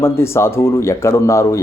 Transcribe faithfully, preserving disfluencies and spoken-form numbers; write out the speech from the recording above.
మంది సాధువులు ఎక్కడున్నారు?